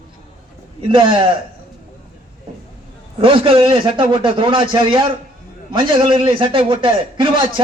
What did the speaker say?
இந்த ரோஸ் கலரிலே சட்டை போட்ட துரோணாச்சாரியார், மஞ்சள் கலரிலே சட்டை போட்ட.